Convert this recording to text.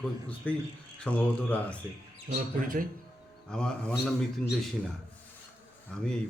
খুঁজতেই সম্ভবত ওরা আসে। আপনার পরিচয়? আমার নাম মৃত্যুঞ্জয় সিনহা। আমি এই।